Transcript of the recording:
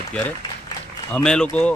અત્યારે અમે લોકો.